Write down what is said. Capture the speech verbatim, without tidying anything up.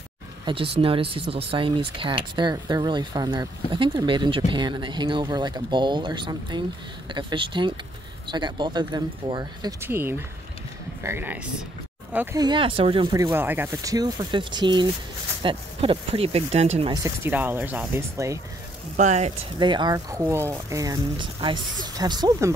I just noticed these little Siamese cats. They're, they're really fun. They're I think they're made in Japan, and they hang over like a bowl or something, like a fish tank. So I got both of them for fifteen. Very nice. Okay, yeah, so we're doing pretty well. I got the two for fifteen. That put a pretty big dent in my sixty dollars, obviously. But they are cool, and I have sold them.